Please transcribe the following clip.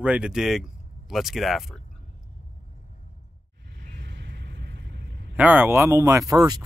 Ready to dig. Let's get after it. All right, well, I'm on my first